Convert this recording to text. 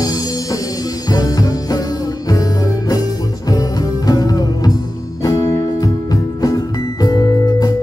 Hey, what's that sound? Everybody look what's going down.